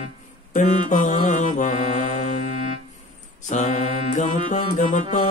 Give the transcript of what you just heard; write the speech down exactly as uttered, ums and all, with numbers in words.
பெண் பாவாய். ச கம ப கம ப.